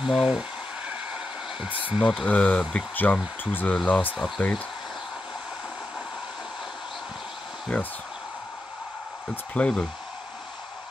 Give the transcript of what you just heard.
Now it's not a big jump to the last update. Yes, it's playable.